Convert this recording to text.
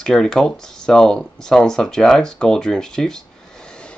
Scaredy Colts, Selling Stuff Jags, Gold Dreams Chiefs.